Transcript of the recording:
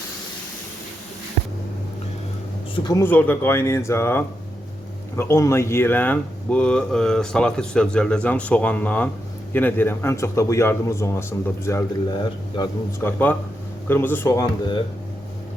Supumuz orada qaynayınca və onunla yeyilən bu salatı sizə düzəldəcəm soğanla. Yenə deyirəm, ən çox da bu yardımlı zonasında düzəldirlər. Yardımlı bax, qırmızı soğandır.